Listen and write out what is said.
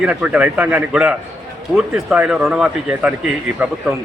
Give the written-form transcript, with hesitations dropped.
రైతాంగానికి కూడా పూర్తి స్థాయిలో రుణమాఫీ చేయడానికి ఈ ప్రభుత్వం.